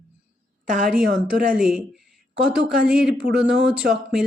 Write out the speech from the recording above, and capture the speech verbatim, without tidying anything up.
তারই অন্তরালে কতকালের পুরনো চকমেলা।